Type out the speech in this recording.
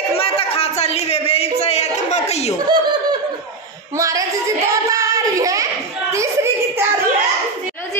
मैं तो खा चाली बेबे, इब चाहे कि मैं कहियो। म्हारे जीजी दो तो आ रही है, तीसरी की तैयारी है। हेलो जी।